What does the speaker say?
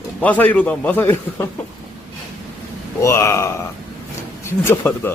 마사히로다, 마사히로다. 와, 진짜 빠르다.